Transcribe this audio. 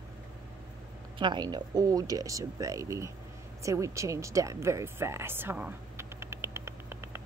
I know. Oh, just a baby. Say we changed that very fast, huh?